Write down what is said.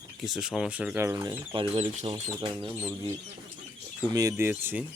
কিছু সমস্যার কারণে, পারিবারিক সমস্যার কারণে মুরগি কমিয়ে দিয়েছি।